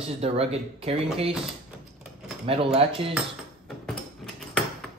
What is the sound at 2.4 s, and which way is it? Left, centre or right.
Speech, right.